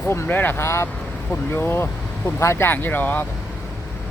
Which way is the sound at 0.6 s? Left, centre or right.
Left.